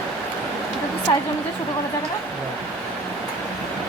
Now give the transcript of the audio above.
এটা তো সাইজ অনুযায়ী ছোটো করা যাবে না? না।